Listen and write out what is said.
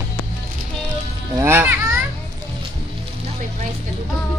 Kaya.